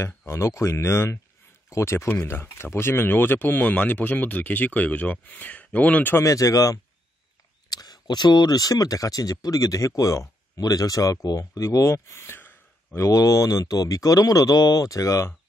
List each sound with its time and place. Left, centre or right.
0.3 s speech: left; by 6.0 s centre
6.2 s speech: left
7.7 s speech: left
10.6 s speech: left
12.9 s speech: left